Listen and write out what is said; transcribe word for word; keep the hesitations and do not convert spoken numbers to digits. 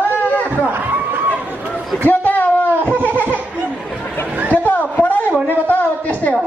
त्यो त अब त्यो त पढाइ भनेको त त्यस्तै हो।